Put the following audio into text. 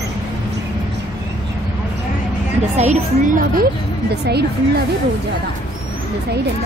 இந்த சைடு ஃபுல்லாகவே ரோஜா தான். இந்த சைடு.